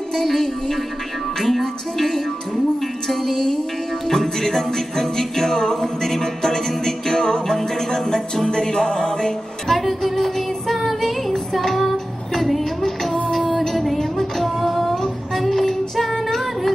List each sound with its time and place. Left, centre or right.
0.1 s music: centre
9.8 s music: centre
11.0 s child singing: centre
12.4 s a sound: centre
13.3 s music: centre
13.9 s child singing: centre